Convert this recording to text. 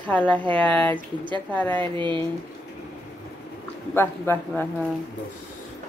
खा रहा है आज, पिज्जा खा रहा है रे। वाह वाह वाह वाह।